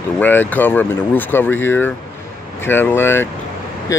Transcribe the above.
The rag cover, I mean the roof cover here, Cadillac. Yeah,